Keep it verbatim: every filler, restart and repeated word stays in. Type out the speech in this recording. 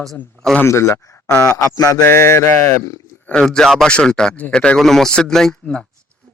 আলহামদুলিল্লাহ। আহ, আপনাদের আহ, যে আবাসনটা, জি। এটা কোনো মসজিদ নাই? না।